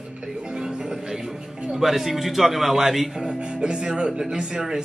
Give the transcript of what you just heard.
You about to see what you talking about, YB. Let me see a wrist.